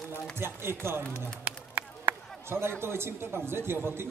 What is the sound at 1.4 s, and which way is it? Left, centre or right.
Run, right.